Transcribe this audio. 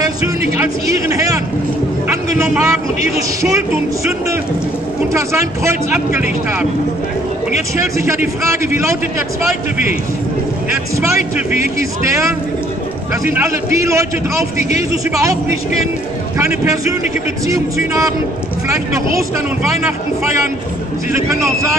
Persönlich als ihren Herrn angenommen haben und ihre Schuld und Sünde unter seinem Kreuz abgelegt haben. Und jetzt stellt sich ja die Frage, wie lautet der zweite Weg? Der zweite Weg ist der, da sind alle die Leute drauf, die Jesus überhaupt nicht kennen, keine persönliche Beziehung zu ihm haben, vielleicht noch Ostern und Weihnachten feiern. Sie können auch sagen,